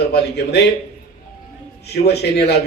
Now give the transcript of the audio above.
नगरपालिकेमध्ये शिवसेनेला.